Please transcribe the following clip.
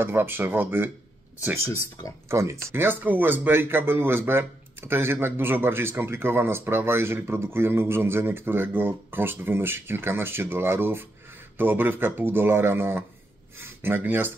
Dwa przewody, cyk. Wszystko. Koniec. Gniazdko USB i kabel USB to jest jednak dużo bardziej skomplikowana sprawa. Jeżeli produkujemy urządzenie, którego koszt wynosi kilkanaście dolarów, to obrywka pół dolara na gniazdko.